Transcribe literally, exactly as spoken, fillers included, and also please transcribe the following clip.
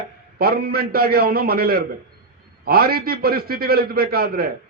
Permanent ಆಗಿ ಅವನು ಮನೇಲೇ ಇರ್ಬೇಕು. ಆ ರೀತಿ ಪರಿಸ್ಥಿತಿಗಳಿರ್ಬೇಕಾದ್ರೆ.